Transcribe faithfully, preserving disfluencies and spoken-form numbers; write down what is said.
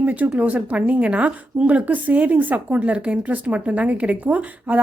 Mature closer பண்ணிங்கன்னா உங்களுக்கு savings அக்கௌண்ட்டில் இருக்க இன்ட்ரெஸ்ட் மட்டும்தாங்க கிடைக்கும். அது.